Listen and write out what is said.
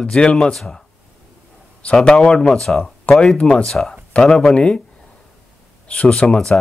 जेलमा छ, सतावटमा छ, कैदमा छ, तर पनि सुसमाचार।